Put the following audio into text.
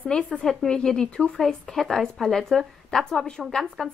Als nächstes hätten wir hier die Too Faced Cat Eyes Palette. Dazu habe ich schon ganz, ganz